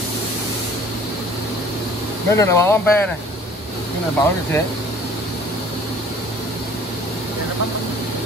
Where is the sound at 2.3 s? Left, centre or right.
Centre.